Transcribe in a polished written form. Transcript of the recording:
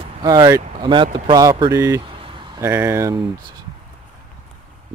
All right, I'm at the property and